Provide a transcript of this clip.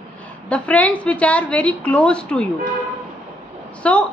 The friends which are very close to you. So